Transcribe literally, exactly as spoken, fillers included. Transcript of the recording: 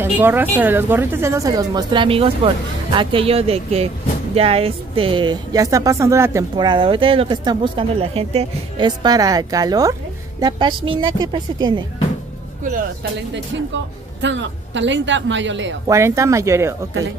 En gorras, pero los gorritos ya no se los mostré, amigos, por aquello de que ya este ya está pasando la temporada. Ahorita lo que están buscando la gente es para el calor. La pashmina, ¿qué precio tiene? Quello trenta cinco, no, trenta mayoreo. cuarenta mayoreo, ok.